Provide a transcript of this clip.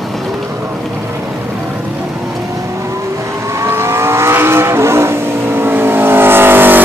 (no speech)